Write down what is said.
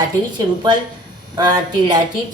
Simple तिळाची.